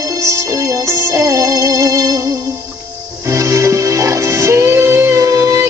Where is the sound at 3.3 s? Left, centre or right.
Right.